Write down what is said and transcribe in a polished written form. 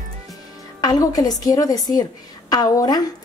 Algo que les quiero decir, ahora.